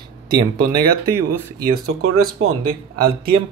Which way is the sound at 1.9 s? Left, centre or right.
Right.